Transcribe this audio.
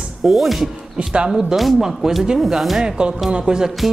Hoje está mudando uma coisa de lugar, né? Colocando uma coisa aqui,